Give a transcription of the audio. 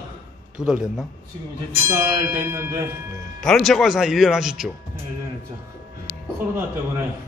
2달 됐나? 지금 이제 2달 됐는데. 네. 다른 체육관에서 한 1년 하셨죠? 네, 1년 했죠. 코로나 때문에.